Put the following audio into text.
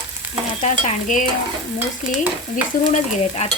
पण आता सांडगे मोस्टली विसरूनच गेलेत.